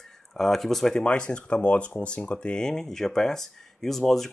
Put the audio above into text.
Aqui você vai ter mais de 150 modos com 5 ATM e GPS, e os modos de